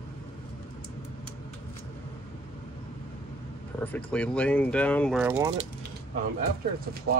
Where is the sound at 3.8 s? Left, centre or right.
Centre.